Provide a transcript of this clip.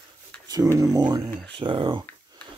2 in the morning, so.